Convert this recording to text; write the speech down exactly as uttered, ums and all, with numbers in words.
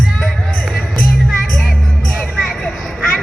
মাঠের মাঝে, দুঃখের মাঝে।